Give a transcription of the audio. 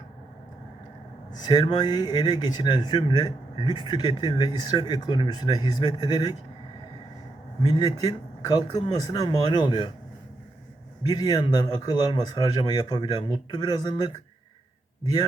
Sermayeyi ele geçiren zümre lüks tüketim ve israf ekonomisine hizmet ederek milletin kalkınmasına mani oluyor. Bir yandan akıl almaz harcama yapabilen mutlu bir azınlık, diğer